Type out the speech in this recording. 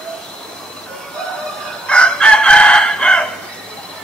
(no speech)